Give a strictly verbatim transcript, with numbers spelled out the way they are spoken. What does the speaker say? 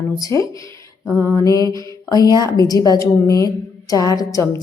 છે. અને અહીંયા બીજી બાજુ મેં ચાર ચમચી.